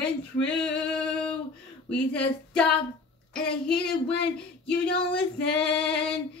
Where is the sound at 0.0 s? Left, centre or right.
Centre.